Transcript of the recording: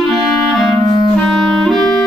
(no speech)